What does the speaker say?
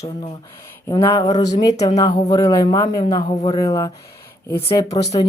Ну, і вона, розумієте, вона говорила і мамі, вона говорила, і це просто.